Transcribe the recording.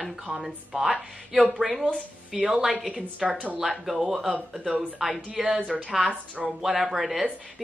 Common spot, your brain will feel like it can start to let go of those ideas or tasks or whatever it is.